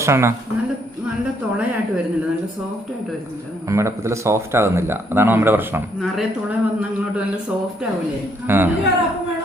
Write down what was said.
പ്രശ്നം എന്നാ? നല്ല നല്ല തുളയായിട്ട് വരുന്നില്ല, നല്ല സോഫ്റ്റ് ആയിട്ട് വരുന്നില്ല. നമ്മുടെ അപ്പത്തിൽ സോഫ്റ്റ് ആകുന്നില്ല, അതാണ് നമ്മുടെ പ്രശ്നം. നിറയെ തുള വന്ന് അങ്ങോട്ട് നല്ല സോഫ്റ്റ് ആവൂലേ? ആ.